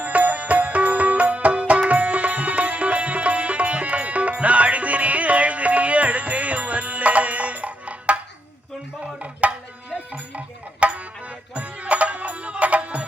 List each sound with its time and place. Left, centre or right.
0.0 s music: right
9.1 s tabla: right
10.1 s music: right